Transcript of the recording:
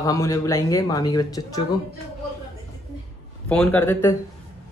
हम उन्हें बुलाएंगे मामी के बच्चों को, फोन कर देते।